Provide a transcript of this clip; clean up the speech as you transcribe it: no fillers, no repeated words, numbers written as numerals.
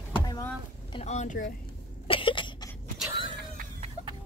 My mom and Andre.